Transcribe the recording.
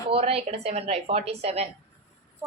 4 రాయి, ఇక్కడ 7 రాయి. 47.